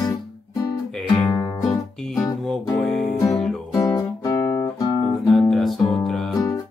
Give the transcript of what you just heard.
en continuo vuelo, una tras otra.